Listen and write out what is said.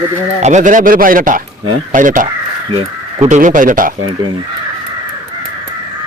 അപ്പൊ എത്ര പേര്? 18-ആ? 18-ആ? കുട്ടികളും 18-ആ? 18.